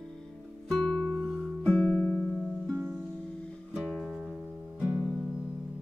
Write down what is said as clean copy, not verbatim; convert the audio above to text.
(no speech)